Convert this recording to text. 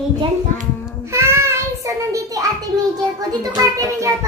Diyan ka. Hi! So, nandito yung Ate Major ko. Dito ka, Ate Major.